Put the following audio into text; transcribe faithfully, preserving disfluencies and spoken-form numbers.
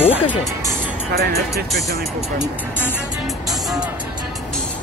Boca, João. Caralho, nós três perdemos em pouco.